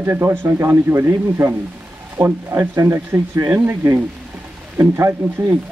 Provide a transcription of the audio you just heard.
Hätte Deutschland gar nicht überleben können. Und als dann der Krieg zu Ende ging, im Kalten Krieg,